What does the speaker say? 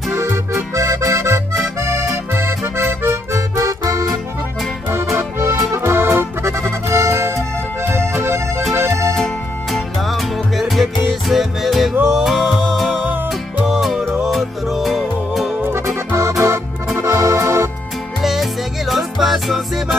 La mujer que quise me dejó por otro. Le seguí los pasos y